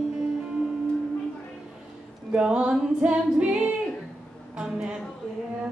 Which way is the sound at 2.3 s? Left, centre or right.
Centre.